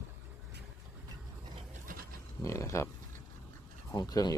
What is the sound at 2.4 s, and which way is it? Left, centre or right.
Speech, left.